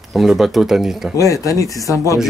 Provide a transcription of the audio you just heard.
Comme le bateau Tanit, là. Ouais, Tanit, c'est symbole.